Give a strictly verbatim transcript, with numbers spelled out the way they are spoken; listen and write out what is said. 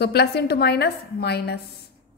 So plus into minus, minus.